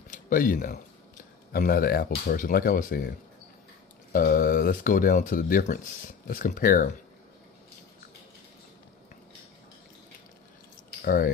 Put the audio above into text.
But you know, I'm not an Apple person, like I was saying. Let's go down to the difference. Let's compare them. All right.